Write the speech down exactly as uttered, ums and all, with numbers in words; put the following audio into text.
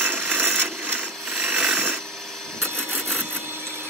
(no speech)